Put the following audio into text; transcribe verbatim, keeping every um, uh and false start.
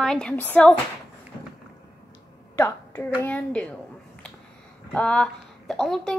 Himself, Doctor Van Doom. Uh, the only thing